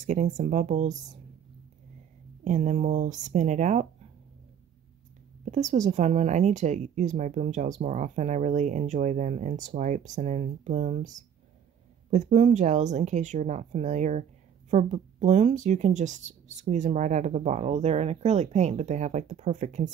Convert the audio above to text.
Getting some bubbles, and then we'll spin it out. But this was a fun one. I need to use my BoomGels more often. I really enjoy them in swipes and in blooms. With BoomGels, in case you're not familiar, for blooms, you can just squeeze them right out of the bottle. They're an acrylic paint, but they have like the perfect